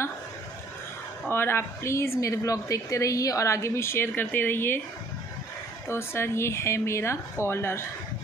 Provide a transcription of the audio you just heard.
और आप प्लीज़ मेरे ब्लॉग देखते रहिए और आगे भी शेयर करते रहिए। तो सर ये है मेरा कॉलर।